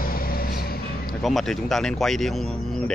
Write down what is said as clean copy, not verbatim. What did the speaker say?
Có mật thì chúng ta nên quay đi, không để.